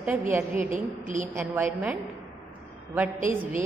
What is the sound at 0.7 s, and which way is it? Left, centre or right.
Speech, right.